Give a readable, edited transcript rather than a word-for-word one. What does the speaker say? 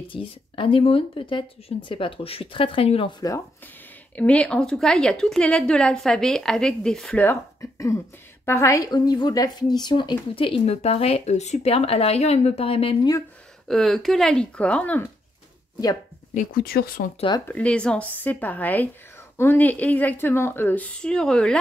Bêtise. Anémone peut-être, je ne sais pas trop. Je suis très très nulle en fleurs. Mais en tout cas, il y a toutes les lettres de l'alphabet avec des fleurs. Pareil, au niveau de la finition, écoutez, il me paraît superbe. À la rigueur, il me paraît même mieux que la licorne. Les coutures sont top. Les anses, c'est pareil. On est exactement sur la